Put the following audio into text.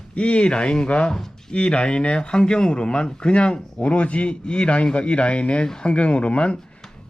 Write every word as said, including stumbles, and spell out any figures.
이 라인과 이 라인의 환경으로만, 그냥 오로지 이 라인과 이 라인의 환경으로만.